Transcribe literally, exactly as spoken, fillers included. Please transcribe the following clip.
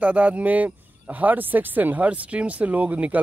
तादाद में हर सेक्शन, हर स्ट्रीम से लोग निकल।